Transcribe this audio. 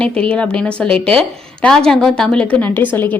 தெரியல அப்படின்னு சொல்லிட்டு ராஜாங்கம் தமிழுக்கு நன்றி சொல்லிக்கிட்டு.